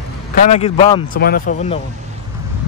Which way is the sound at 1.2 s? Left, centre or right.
Left.